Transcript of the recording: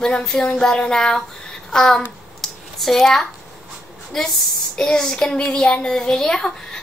But I'm feeling better now. So yeah, this is going to be the end of the video.